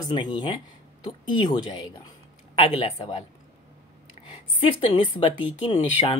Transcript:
नहीं है, तो ई हो जाएगा। अगला सवाल, सिफ्त निस्बती की निशान।